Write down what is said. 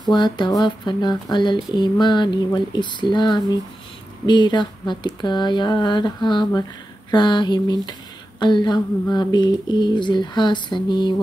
Wa tawaffana alal imani wal islami birahmatika ya arhamar rahimin. Allahumma bi izil hasani.